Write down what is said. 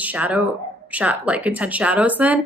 Intense shadows then.